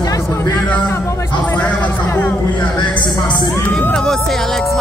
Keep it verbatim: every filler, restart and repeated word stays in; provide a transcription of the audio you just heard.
Bandeira, Rafaela Caboclo e Alex Marcelino. E pra você, Alex?